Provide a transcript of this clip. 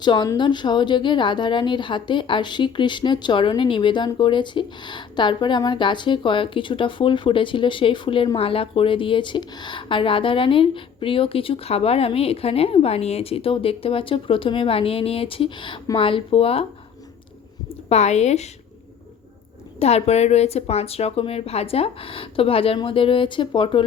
চন্দন সহযোগে রাধারানীর হাতে আর শ্রীকৃষ্ণের চরণে নিবেদন করেছি। তারপরে আমার গাছে কিছুটা ফুল ফুটেছিল, সেই ফুলের মালা করে দিয়েছি। আর রাধারানীর প্রিয় কিছু খাবার আমি এখানে বানিয়েছি। তো দেখতে পাচ্ছ, প্রথমে বানিয়ে নিয়েছি মালপোয়া, পায়েস, তারপরে রয়েছে 5 রকমের ভাজা। তো ভাজার মধ্যে রয়েছে পটল।